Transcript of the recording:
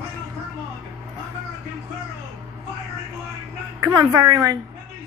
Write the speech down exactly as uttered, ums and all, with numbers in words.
Come on, Firing Line.